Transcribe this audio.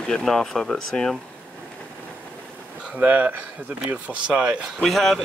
Getting off of it, see them? That is a beautiful sight. We have